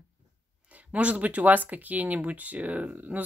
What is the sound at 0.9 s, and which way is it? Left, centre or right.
Speech, right.